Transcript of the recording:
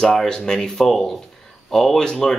Desires manyfold. Always learn.